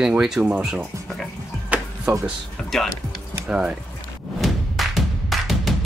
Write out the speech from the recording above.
Getting way too emotional. Okay. Focus. I'm done. All right.